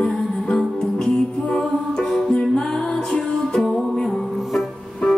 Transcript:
나는 어떤 기분 널 마주 보며.